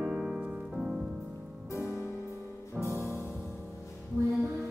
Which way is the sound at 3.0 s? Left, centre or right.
Left.